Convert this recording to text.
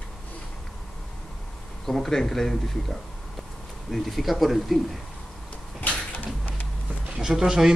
¿Cómo creen que la identifica? La identifica por el timbre. Nosotros oímos.